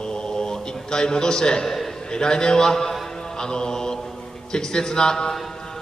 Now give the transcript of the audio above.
一回戻して、来年は適切な。